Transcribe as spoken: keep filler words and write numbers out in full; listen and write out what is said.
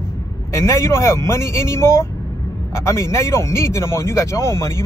And now you don't have money anymore? I mean, now you don't need them no more. You got your own money. You